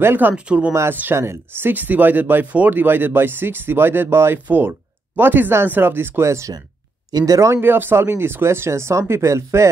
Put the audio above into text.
Welcome to TurboMath channel. 6 divided by 4 divided by 6 divided by 4. What is the answer of this question? In the wrong way of solving this question, some people